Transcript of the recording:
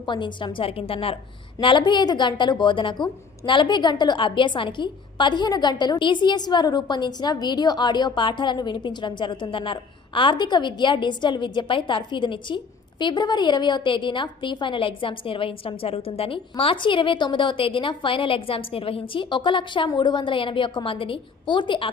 రూపొందించడం జరిగిందన్నారు. 45 గంటలు బోధనకు, 40 గంటలు అభ్యాసానికి, 15 గంటలు టీసీఎస్ వారు రూపొందించిన వీడియో, ఆడియో పాఠాలను వినిపించడం జరుగుతుందన్నారు. ఆర్థిక విద్య, డిజిటల్ విద్యపై తర్ఫీదునిచ్చి ఫిబ్రవరి 20వ తేదీన pre final exams నిర్వహించడం జరుగుతుందని, మార్చి 29వ తేదీన ఫైనల్ ఎగ్జామ్స్ నిర్వహించి 1,00,381 మందిని పూర్తి.